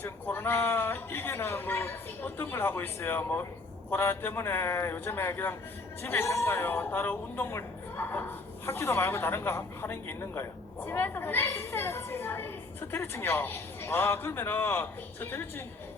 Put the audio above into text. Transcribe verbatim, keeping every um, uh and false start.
지금 코로나 이기는 뭐 어떤 걸 하고 있어요? 뭐 코로나 때문에 요즘에 그냥 집에 있는가요? 따로 운동을 뭐 학기도 말고 다른 거 하- 하는 게 있는가요? 집에서 그냥 스트레칭. 스트레칭이요. 아, 그러면은 스트레칭.